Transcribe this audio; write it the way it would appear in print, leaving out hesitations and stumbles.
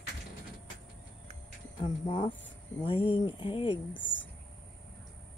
A moth laying eggs.